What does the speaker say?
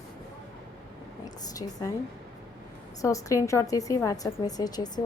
Next design. So screen shot తీసి WhatsApp message చేసి.